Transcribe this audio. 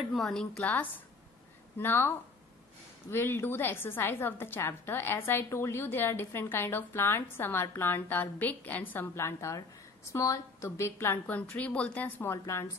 Good morning class. Now we'll do the exercise of the chapter. As I told you, there are different kind of plants. Some are plant are big and some plant are small. तो big plant को हम tree बोलते हैं, small plants.